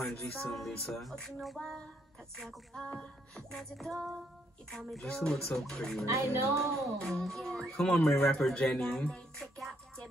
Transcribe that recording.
Jisoo and Lisa. Jisoo looks so pretty right I know. Come on, main rapper Jennie.